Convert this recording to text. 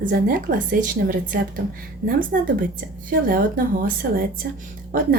За некласичним рецептом нам знадобиться філе одного оселедця, одна